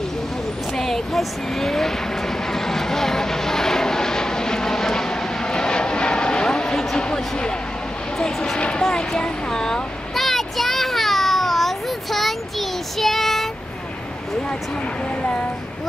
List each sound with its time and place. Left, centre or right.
0.7 s vehicle: centre
7.0 s a sound: left
8.2 s vehicle: centre
8.5 s vehicle: left
8.8 s speech: centre
10.1 s a sound: centre